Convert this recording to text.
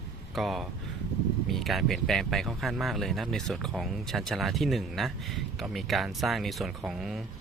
ก็ มีการเปลี่ยนแปลงไปค่อนข้างมากเลยนะในส่วนของชานชาลาที่1นะก็มีการสร้างในส่วนของ